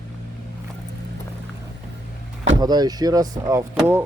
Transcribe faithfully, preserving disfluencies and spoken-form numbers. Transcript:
Нагадаю ще раз, авто.